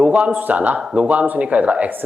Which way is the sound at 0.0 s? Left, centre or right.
Right.